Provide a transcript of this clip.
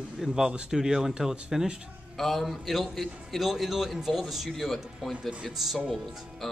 Involve a studio until it's finished? It'll involve a studio at the point that it's sold.